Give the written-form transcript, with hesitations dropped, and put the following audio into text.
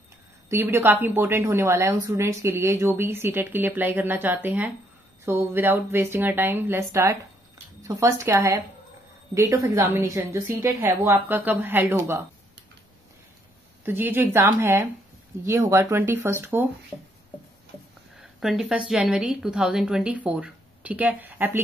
तो ये वीडियो काफी इंपॉर्टेंट होने वाला है उन स्टूडेंट्स के लिए जो भी सीटेट के लिए अप्लाई करना चाहते हैं। So without wasting our time let's start. So first क्या है, date of examination. जो सीटेट है वो आपका कब हेल्ड होगा? तो ये जो एग्जाम है ये होगा 21 को, 21 जनवरी 2024, ठीक है।